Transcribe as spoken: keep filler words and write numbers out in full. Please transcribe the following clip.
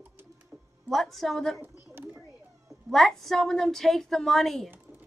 Let some of them. Let some of them take the money.